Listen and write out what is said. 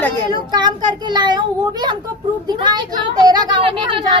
ये लोग काम करके लाए हो, वो भी हमको प्रूफ दिखाए कि 13 गाँव में हम जा।